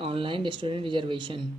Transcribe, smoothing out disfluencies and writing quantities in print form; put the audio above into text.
Online restaurant reservation.